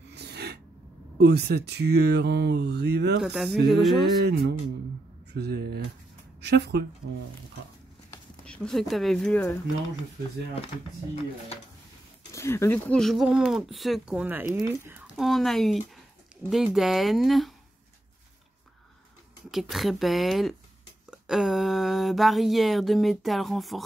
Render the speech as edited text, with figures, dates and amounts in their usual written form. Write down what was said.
Ossatueur en reverse. Toi, t'as vu quelque chose? Non. Je faisais Chaffreux en rare. Je pensais que t'avais vu. Non, je faisais un petit. Du coup, je vous remonte ce qu'on a eu. On a eu Dédaine, qui est très belle. Barrière de métal renforcée.